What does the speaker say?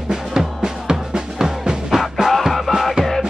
高浜原。